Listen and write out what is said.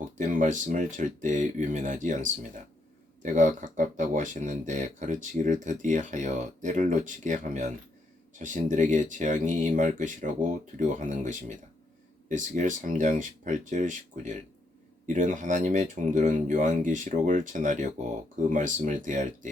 복된 말씀을 절대 외면하지 않습니다. 때가 가깝다고 하셨는데 가르치기를 더디하여 때를 놓치게 하면 자신들에게 재앙이 임할 것이라고 두려워하는 것입니다. 에스겔 3장 18절 19절. 이런 하나님의 종들은 요한계시록을 전하려고 그 말씀을 대할 때.